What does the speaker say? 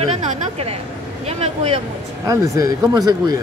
Pero no, no creo. Yo me cuido mucho. Ande, serio, ¿cómo se cuida?